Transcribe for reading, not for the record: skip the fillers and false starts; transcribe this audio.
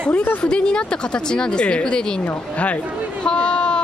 これが筆になった形なんですね、筆鈴の。はい。は。